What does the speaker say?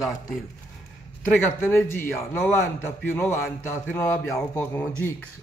Aerodactyl. 3 carte energia, 90 più 90 se non abbiamo Pokémon GX.